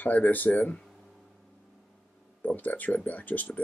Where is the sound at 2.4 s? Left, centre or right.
Left.